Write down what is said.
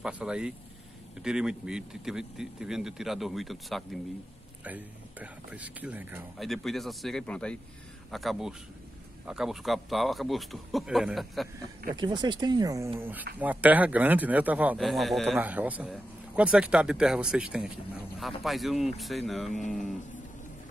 Passado aí, eu tirei muito milho, teve ano de eu tirar 2.000 e tanto saco de milho. Eita, rapaz, que legal. Aí depois dessa seca, aí pronto, aí acabou o capital, acabou tudo. É, né? E aqui vocês têm uma terra grande, né? Eu tava dando uma volta na roça. É. Quantos hectares de terra vocês têm aqui, mais ou menos? Rapaz, eu não sei não, eu não.